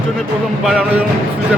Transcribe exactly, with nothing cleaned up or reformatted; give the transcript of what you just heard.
জন্য প্রথমবার আমরা যখন।